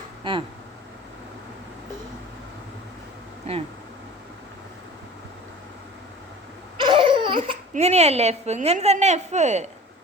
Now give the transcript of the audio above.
ആ ആ ഇങ്ങനെയല്ലേ എഫ്? ഇങ്ങനെ തന്നെ എഫ്.